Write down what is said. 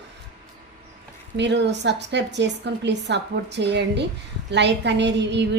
మీరు సబ్స్క్రైబ్ చేసుకొని please support చేయండి. లైక్ అనేది ఈ.